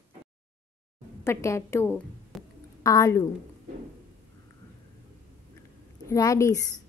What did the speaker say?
Potato, aloo. Radish.